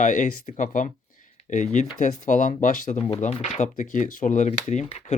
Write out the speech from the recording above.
Esti kafam. 7 test falan başladım buradan. Bu kitaptaki soruları bitireyim.